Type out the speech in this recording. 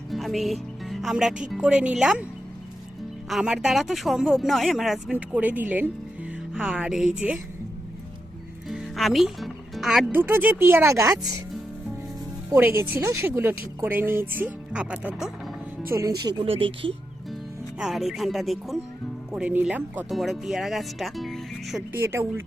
আমরা ঠিক করে নিলাম। আমার দ্বারা তো সম্ভব নয়, আমার হাজব্যান্ড করে দিলেন। আর এই যে আমি আর দুটো যে পেয়ারা গাছ পড়ে গেছিল সেগুলো ঠিক করে নিয়েছি আপাতত। চলুন সেগুলো দেখি। আর এখানটা দেখুন করে নিলাম, কত বড় পেয়ারা গাছটা। সত্যি এটা উল্টে।